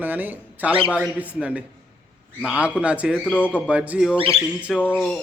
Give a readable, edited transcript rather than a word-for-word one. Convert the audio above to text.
కానీ చాలా బాగా అనిపిస్తుందండి నాకు. నా చేతిలో ఒక బజ్జీయో ఒక ఫించో.